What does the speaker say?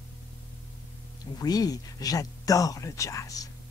Oui, j'adore le jazz.